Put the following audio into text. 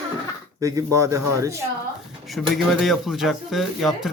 Begüm Bade hariç. Şu Begüm'e de yapılacaktı. Yaptır.